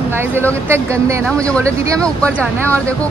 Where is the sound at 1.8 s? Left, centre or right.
Centre.